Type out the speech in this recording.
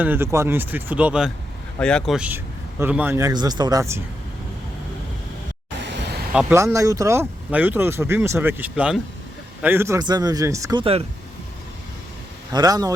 Dokładnie street foodowe, a jakość normalnie jak z restauracji. A plan na jutro? Na jutro już robimy sobie jakiś plan. Na jutro chcemy wziąć skuter. Rano.